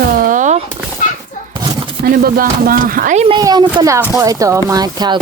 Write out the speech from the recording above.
So, ano ba, ay, may ano pala ako. Ito, oh, mga.